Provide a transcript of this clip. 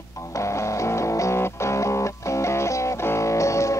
(no speech)